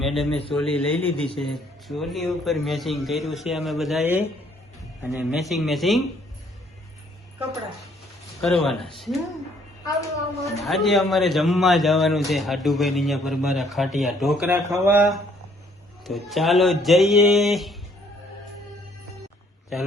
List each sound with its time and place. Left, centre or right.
0.0 s a sound: centre
0.3 s speech: centre
0.5 s a man's voice: centre
8.4 s a man's voice: centre
10.6 s a man's voice: centre